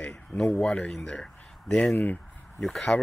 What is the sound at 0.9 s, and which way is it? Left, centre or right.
Speech, centre.